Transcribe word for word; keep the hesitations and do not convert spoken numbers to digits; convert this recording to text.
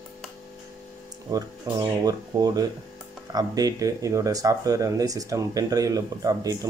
Work work கோடு, update, இதோட சாஃப்ட்வேரை வந்து சிஸ்டம் பென்ட்ரைவில் போட்டு அப்டேட்டும்.